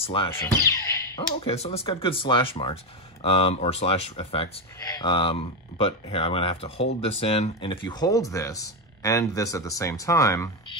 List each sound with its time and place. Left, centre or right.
0.0 s speech: centre